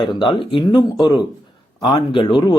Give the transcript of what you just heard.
இருந்தால் இன்னும் ஒரு ஆண்கள்.